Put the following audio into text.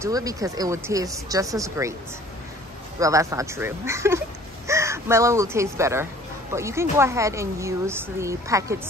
Do it because it will taste just as great. Well, that's not true. My one will taste better. But you can go ahead and use the packet.